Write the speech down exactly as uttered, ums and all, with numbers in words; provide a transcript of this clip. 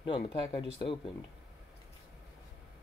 No, in the pack I just opened.